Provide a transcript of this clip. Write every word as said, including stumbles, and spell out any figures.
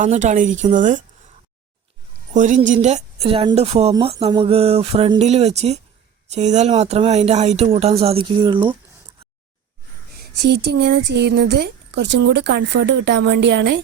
താന്നിട്ടാണ് ഇരിക്കുന്നത്. ഒരിഞ്ചിന്റെ രണ്ട് ഫോം നമുക്ക് ഫ്രണ്ടിൽ വെച്ച് ചെയ്താൽ മാത്രമേ അതിന്റെ ഹൈറ്റ് കൂട്ടാൻ സാധിക്കുകയുള്ളൂ. ഷീറ്റ് ഇങ്ങനെ ചെയ്യുന്നത് കുറച്ചും കൂടി കംഫർട്ട് കിട്ടാൻ വേണ്ടിയാണ്.